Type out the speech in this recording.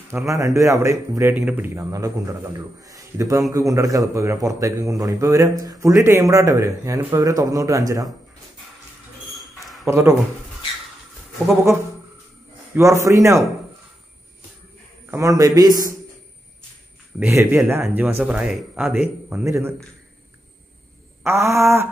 എന്ന് പറഞ്ഞാൽ രണ്ടുപേരും അവിടെയും ഇവിടെയായിട്ട് ഇങ്ങനെ പിടിക്കണം, എന്നാലേ കൊണ്ടുനടക്കാൻ പറ്റുള്ളൂ. ഇതിപ്പോൾ നമുക്ക് കൊണ്ടുനടക്കാതെ ഇപ്പോൾ ഇവരെ പുറത്തേക്ക് കൊണ്ടുപോകണം. ഇപ്പോൾ ഇവരെ ഫുള്ളി ടൈംഡാട്ടോ ഇവർ. ഞാനിപ്പോൾ ഇവരെ തുറന്നോട്ട് കാണിച്ചു തരാം. പുറത്തോട്ട് നോക്കും, പൊക്കോ പൊക്കോ, you are free now, come on babies. Baby അല്ല, 5 മാസം പ്രായമായി. അതെ വന്നിരുന്ന്. ആ.